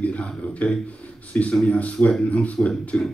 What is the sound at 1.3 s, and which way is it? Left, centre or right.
A man's voice, left.